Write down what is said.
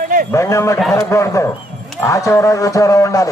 బండి అమ్మటి తిరగకూడదు, ఆ చివర ఈ చివర ఉండాలి.